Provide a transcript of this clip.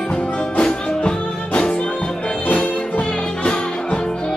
My mama told me when I was.